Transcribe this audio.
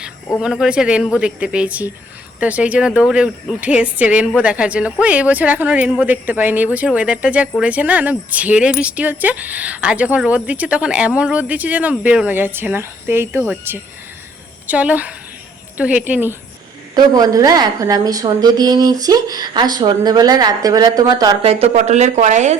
ও মনে করেছে রেনবো দেখতে পেয়েছি, তো সেই জন্য দৌড়ে উঠে এসছে রেনবো দেখার জন্য। কই এবছর এখনও রেনবো দেখতে পাইনি। এবছর ওয়েদারটা যা করেছে না, একদম ঝেড়ে বৃষ্টি হচ্ছে, আর যখন রোদ দিচ্ছে তখন এমন রোদ দিচ্ছে যেন বেরোনো যাচ্ছে না। তো এই তো হচ্ছে, চলো একটু হেঁটে নিই। তো বন্ধুরা এখন আমি সন্ধে দিয়ে নিচ্ছি। আর সন্ধেবেলা রাত্রেবেলা তোমার তরকারি তো পটলের কড়াইয়ে।